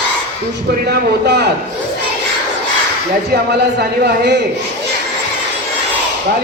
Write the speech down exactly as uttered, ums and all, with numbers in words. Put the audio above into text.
दुष्परिणाम होतात याची आम्हाला जाणीव आहे. बाल.